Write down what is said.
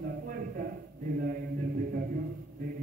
La fuerza de la interpretación de